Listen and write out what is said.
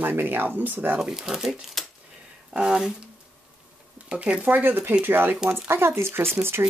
My mini album, so that'll be perfect. Okay, before I go to the patriotic ones, I got these Christmas trees.